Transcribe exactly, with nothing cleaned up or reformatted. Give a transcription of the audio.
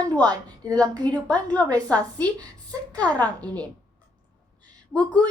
Panduan di dalam kehidupan globalisasi sekarang ini. Buku.